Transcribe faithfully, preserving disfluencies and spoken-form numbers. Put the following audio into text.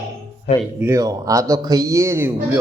હે લ્યો, આ તો ખાઈએ રહ્યું, લ્યો.